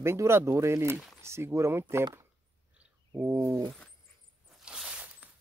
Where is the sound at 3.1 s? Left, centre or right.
Right.